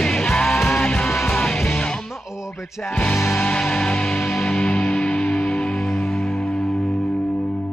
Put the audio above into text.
Anarchy on the Orbital.